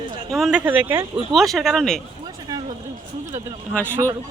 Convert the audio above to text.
এমন দেখা যায় কে? ওই কুয়াশার কারণে। হ্যাঁ।